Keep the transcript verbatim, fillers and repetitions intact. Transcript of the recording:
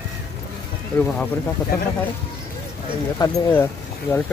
अरे बापरे, का खतरनाक आहे रे. एखादं गर्लफ्रेंड.